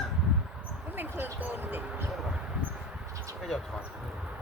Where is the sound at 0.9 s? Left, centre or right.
Right.